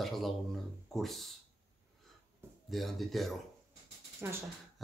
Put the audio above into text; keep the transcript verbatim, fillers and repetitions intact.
Așa la un curs de antitero. Așa.